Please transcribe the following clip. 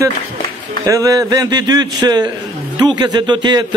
Edhe vendi i dytë që duket se do të jetë.